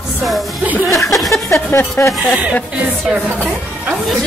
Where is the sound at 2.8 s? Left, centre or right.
Centre.